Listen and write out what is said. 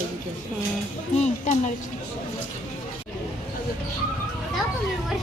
त्यांना विचार.